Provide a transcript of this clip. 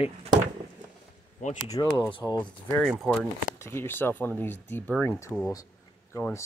Once you drill those holes, it's very important to get yourself one of these deburring tools. Go and